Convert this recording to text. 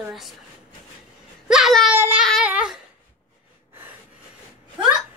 The rest. La la la la la. Huh?